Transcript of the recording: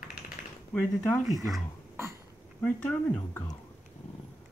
Where'd the doggy go? Where'd Domino go?